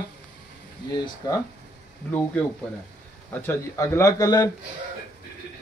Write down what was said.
ये इसका ब्लू के ऊपर है। अच्छा जी, अगला कलर।